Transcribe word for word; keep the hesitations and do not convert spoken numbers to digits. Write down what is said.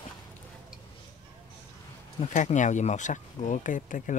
Nó khác nhau về màu sắc của cái cái, cái.